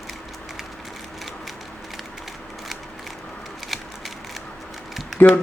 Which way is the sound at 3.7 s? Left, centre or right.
Centre.